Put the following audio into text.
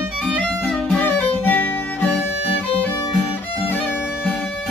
(no speech)